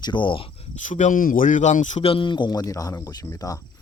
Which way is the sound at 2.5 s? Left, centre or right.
Left.